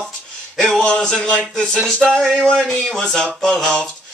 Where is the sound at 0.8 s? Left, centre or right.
Centre.